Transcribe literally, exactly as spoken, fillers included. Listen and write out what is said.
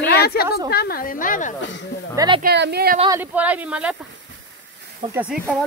Gracias, don Cama, de nada. Dele que la mía ya va a salir por ahí mi maleta. Porque así, cabal.